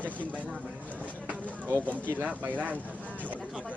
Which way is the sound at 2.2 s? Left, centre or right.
Right.